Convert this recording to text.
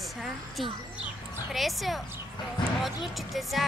Ti. Pre se odlučite za